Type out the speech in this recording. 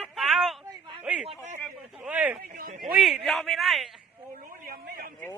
เอาเฮ้ย เฮ้ยอุ้ยยอมไม่ได้ กูรู้เหลี่ยมไม่ยอม